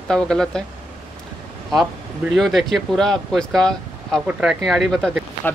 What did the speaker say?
वो गलत है। आप वीडियो देखिए पूरा, आपको इसका आपको ट्रैकिंग आईडी बता। अब।